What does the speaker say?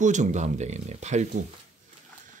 정도 하면 되겠네요. 8, 9.